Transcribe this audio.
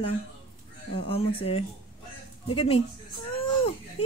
Lang. Oh, almost there. Look at me. Oh,